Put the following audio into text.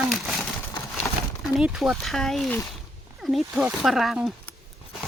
อันนี้ถั่วไทย อันนี้ถั่วฝรั่ง